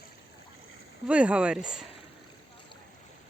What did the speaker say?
Выговорись.